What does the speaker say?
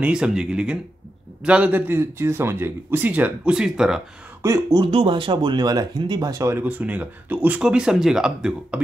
नहीं समझेगी, लेकिन ज़्यादातर चीज़ें समझ जाएगी। उसी तरह कोई उर्दू भाषा बोलने वाला हिंदी भाषा वाले को सुनेगा तो उसको भी समझेगा। अब देखो, अभी।